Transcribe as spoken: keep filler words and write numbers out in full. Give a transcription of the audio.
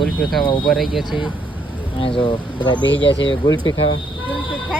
ગુલ્ફી ખાવા ઊભા રહી ગયા છે અને જો બધા બેસી ગયા છે ગુલ્ફી ખાવા. ગુલ્ફી.